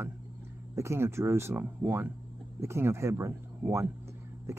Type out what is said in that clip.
The king of Jerusalem, 1. The king of Hebron, 1. The